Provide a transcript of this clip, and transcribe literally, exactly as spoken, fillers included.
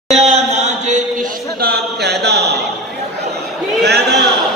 ना जे इश्क दा कैदा कैदा।